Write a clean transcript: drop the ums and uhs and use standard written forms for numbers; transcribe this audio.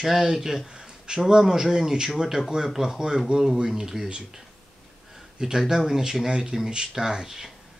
Что вам уже ничего такое плохое в голову и не лезет. И тогда вы начинаете мечтать.